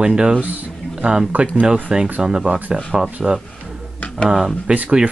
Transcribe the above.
Windows. Click no thanks on the box that pops up. Basically, your